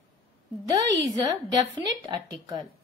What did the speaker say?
The is a definite article.